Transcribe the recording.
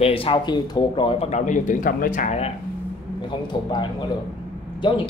Về sau khi thuộc rồi bắt đầu nó vô tuyển công nó xài á, mình không thuộc bài không có được. Giống như.